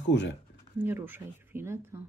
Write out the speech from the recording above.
Skórze. Nie ruszaj chwilę, to.